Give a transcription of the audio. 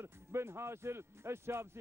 بن هاشل الشامسي.